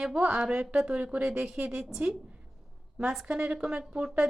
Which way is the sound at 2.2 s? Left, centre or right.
Right.